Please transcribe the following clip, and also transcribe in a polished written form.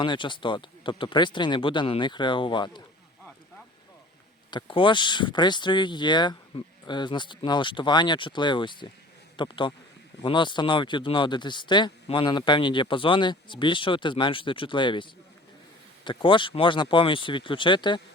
Частот, тобто пристрій не буде на них реагувати. Також в пристрої є налаштування чутливості, тобто воно становить від 1 до 10, можна на певні діапазони збільшувати, зменшувати чутливість. Також можна повністю відключити.